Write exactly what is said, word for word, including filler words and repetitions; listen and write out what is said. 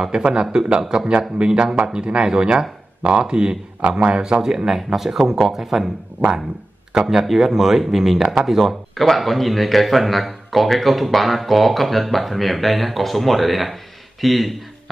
Cái phần là tự động cập nhật mình đang bật như thế này rồi nhá. Đó, thì ở ngoài giao diện này nó sẽ không có cái phần bản cập nhật iOS mới vì mình đã tắt đi rồi. Các bạn có nhìn thấy cái phần là có cái câu thông báo là có cập nhật bản phần mềm ở đây nhé, có số một ở đây này. Thì